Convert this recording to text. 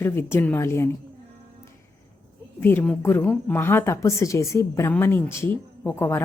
విద్యున్మాలి అని. వీరి ముగ్గురు మహా తపస్సు చేసి బ్రహ్మ నుంచి ఒక వరం.